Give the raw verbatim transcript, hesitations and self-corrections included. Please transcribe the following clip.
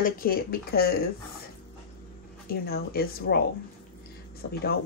Delicate because, you know, it's raw. So we don't